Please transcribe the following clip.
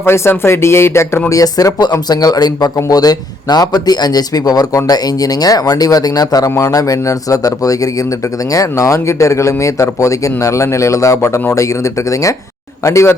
575 DI டிராக்டருடைய சிறப்பு அம்சங்கள் அப்படின்னு பார்க்கும்போது 45 HP power கொண்ட இன்ஜினுங்க. வண்டி பார்த்தீங்கன்னா தரமான மெயின்டெனன்ஸில் தற்போதைக்கு இருந்துட்டு இருக்குதுங்க. நான்கு டயர்களுமே தற்போதைக்கு நல்ல நிலையில தான் பட்டனோட இருந்துட்டு இருக்குதுங்க. வண்டி.